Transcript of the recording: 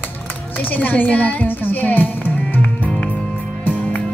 谢谢掌声，谢谢。